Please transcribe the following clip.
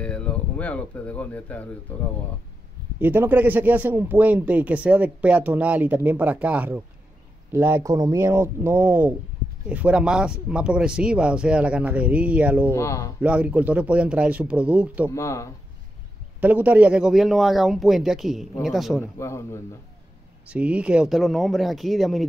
Como es los pedegones, este arroyo todo abajo. ¿Y usted no cree que si aquí hacen un puente y que sea de peatonal y también para carros, la economía no fuera más progresiva? O sea, la ganadería, los agricultores podían traer su producto. Más. ¿Usted le gustaría que el gobierno haga un puente aquí, en esta zona? Bajo no. Sí, que a usted lo nombren aquí de administrador.